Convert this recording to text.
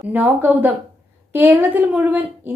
No Gautam. കേരളത്തിൽ മുഴുവൻ.